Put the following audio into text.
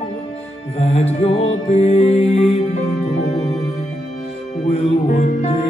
That your baby boy will one day.